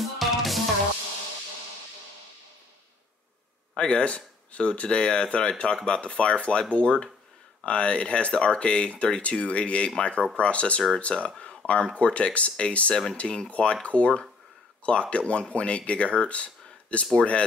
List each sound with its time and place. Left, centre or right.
0.0 s music: centre
3.7 s speech: left